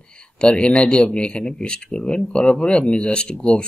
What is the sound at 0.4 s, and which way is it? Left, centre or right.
A man's voice, left.